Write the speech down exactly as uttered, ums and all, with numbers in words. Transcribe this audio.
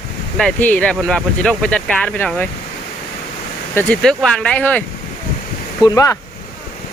ได้ที่ได้เพิ่นว่าเพิ่นสิลงไปจัดการพี่น้องเอ้ย แต่สิตึกวางได้เฮ้ย พุ่นบ่?